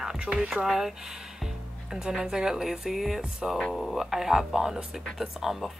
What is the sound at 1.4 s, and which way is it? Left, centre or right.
Speech, centre.